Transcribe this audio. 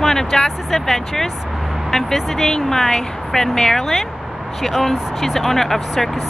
One of Joss's Adventures. I'm visiting my friend Marilyn. She's the owner of Circus.